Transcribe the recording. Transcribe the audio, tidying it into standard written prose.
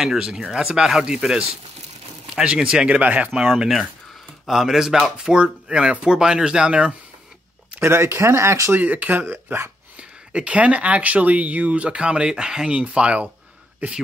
Binders in here. That's about how deep it is. As you can see, I can get about half my arm in there. It is about four, I have four binders down there. It can actually accommodate a hanging file if you